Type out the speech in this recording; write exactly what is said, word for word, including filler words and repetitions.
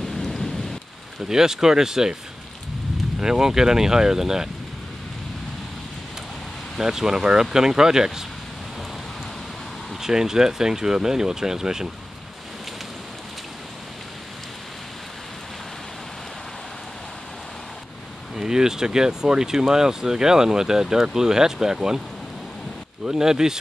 But the Escort is safe, and it won't get any higher than that. That's one of our upcoming projects. We change that thing to a manual transmission. You used to get forty-two miles to the gallon with that dark blue hatchback one. Wouldn't that be